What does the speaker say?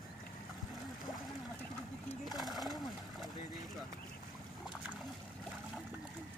Hindi ka.